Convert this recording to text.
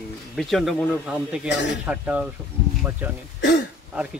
Birchandra মনুর farm থেকে আমি 60টা বাচ্চা আনি। আর কি।